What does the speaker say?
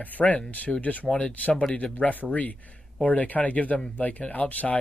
Friends who just wanted somebody to referee or to kind of give them like an outside.